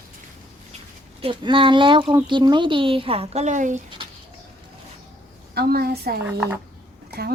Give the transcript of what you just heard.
เก็บนานแล้วคงกินไม่ดีค่ะ ก็เลย เอามาใส่ ถัง